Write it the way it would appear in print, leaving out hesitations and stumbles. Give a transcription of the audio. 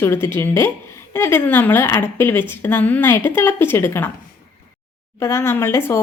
കൊടുത്തിട്ടുണ്ട്. എന്നിട്ടിത് നമ്മൾ അടപ്പിൽ വെച്ചിട്ട് നന്നായിട്ട് തിളപ്പിച്ചെടുക്കണം. ഇപ്പോൾ ദാ നമ്മളുടെ.